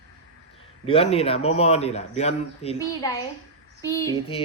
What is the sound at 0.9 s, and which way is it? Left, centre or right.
Speech, centre.